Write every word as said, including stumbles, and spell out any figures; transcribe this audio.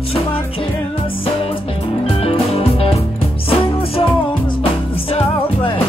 To my kin, I said it was me. Sing the songs about the Southland.